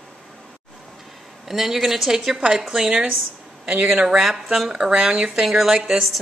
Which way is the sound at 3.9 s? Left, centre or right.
Centre.